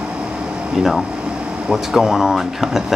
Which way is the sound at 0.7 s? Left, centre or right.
Centre.